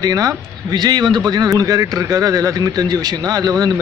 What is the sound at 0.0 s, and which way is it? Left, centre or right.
Speech, right.